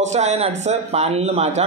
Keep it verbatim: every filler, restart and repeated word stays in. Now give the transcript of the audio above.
റോസ്റ്റായ nuts പാനിൽ നിന്ന് മാറ്റാം.